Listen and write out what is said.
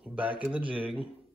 Back in the jig.